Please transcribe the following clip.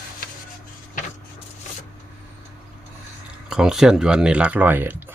ของเซียนหยวนนี่หลักร้อย